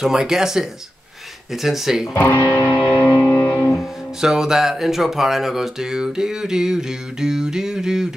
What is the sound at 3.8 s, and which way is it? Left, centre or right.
A man's voice, centre.